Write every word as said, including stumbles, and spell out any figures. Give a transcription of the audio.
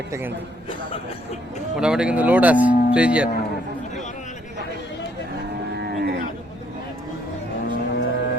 একটা কিন্তু মোটামুটি কিন্তু লোড আছে ফ্রিজিয়ান।